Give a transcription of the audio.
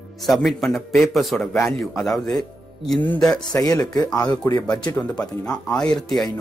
Submit பண்ண பேப்பர்ஸோட value, அதாவது இந்த செயலுக்கு ஆகக்கூடிய பட்ஜெட் வந்து பாத்தீங்கன்னா 1500.